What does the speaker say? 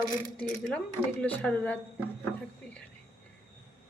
দিয়ে দিলাম, এগুলো সারা রাত থাকবে এখানে।